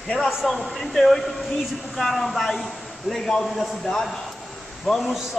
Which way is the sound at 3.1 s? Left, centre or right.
Centre.